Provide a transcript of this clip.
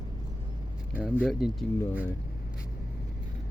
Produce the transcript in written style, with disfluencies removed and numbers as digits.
น้ำเยอะจริง ๆ เลย